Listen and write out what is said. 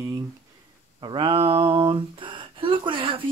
Around. And look what I have